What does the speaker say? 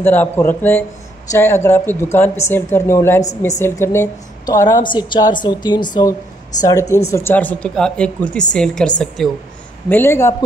अंदर आपको रखना है। चाहे अगर आपकी दुकान पे सेल करने, ऑनलाइन में सेल करने, तो आराम से 400, 300, 350, 400 तक आप एक कुर्ती सेल कर सकते हो। मिलेगा आपको।